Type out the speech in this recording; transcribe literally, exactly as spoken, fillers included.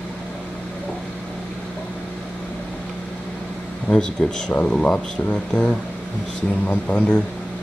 There's a good shot of the lobster right there. You see him up under.